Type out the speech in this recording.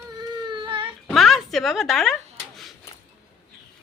মা আসছে বাবা, দাঁড়া।